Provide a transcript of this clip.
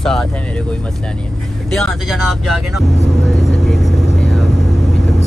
साथ है मेरे, कोई मसला नहीं है। ध्यान से जाना आप जाके ना। सो इसे देख सकते हैं आप, अभी तक।